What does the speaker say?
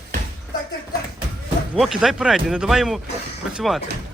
Во, кидай передню, не давай йому працювати.